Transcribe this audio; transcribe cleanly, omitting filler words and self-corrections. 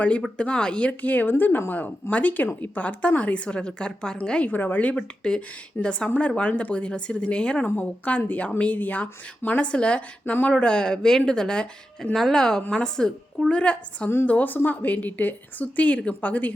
வழிபட்டு தான் இயற்கையை வந்து நம்ம மதிக்கணும். இப்போ அர்த்தநாரீஸ்வரர் இருக்கார் பாருங்கள். இவரை வழிபட்டுட்டு இந்த சமணர் வாழ்ந்த பகுதியில் சிறிது நேரம் நம்ம உட்காந்து அமைதியாக மனசில் நம்மளோட வேண்டுதலை நல்லா மனசு குளிர சந்தோஷமாக வேண்டிட்டு சுற்றி இருக்கும் பகுதிகள்.